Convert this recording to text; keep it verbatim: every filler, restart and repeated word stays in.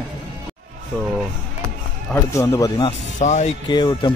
So அடுத்து வந்து பார்த்திங்கன்னா சாய் கேவ் டெம்பிள்.